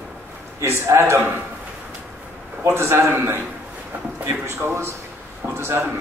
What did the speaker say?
Is Adam. What does Adam mean? Hebrew scholars, what does Adam